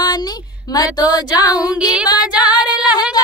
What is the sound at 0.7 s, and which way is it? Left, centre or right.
Female singing, left.